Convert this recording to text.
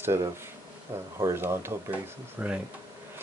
Instead of horizontal braces. Right.